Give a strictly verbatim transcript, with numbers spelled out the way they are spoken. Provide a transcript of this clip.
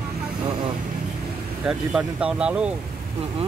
Uh-uh. Dan dibanding tahun lalu Uh-uh.